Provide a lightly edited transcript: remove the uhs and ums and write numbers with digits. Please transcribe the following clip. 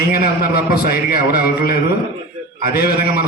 వెళ్తున్నారు తప్ప సైడ్గా ఎవరు వెళ్ళట్లేదు. అదేవిధంగా మన